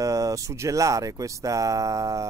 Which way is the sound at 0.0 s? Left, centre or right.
Right.